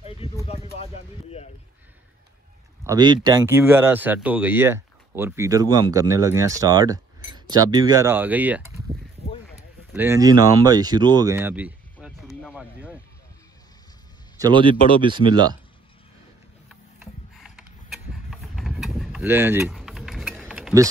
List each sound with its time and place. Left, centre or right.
0.5 s a sound: left
2.8 s speech: centre
9.9 s speech: centre
11.1 s a sound: centre
14.4 s speech: centre
16.6 s vehicle: centre